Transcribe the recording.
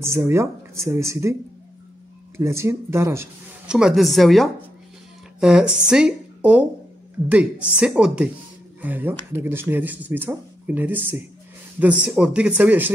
الزاوية كتساوي سيدي 30 درجة. ثم عندنا الزاوية COD، COD ها هي، حنا قلنا شنو هذه، شنو سميتها؟ قلنا هذه C. إذا COD كتساوي 20.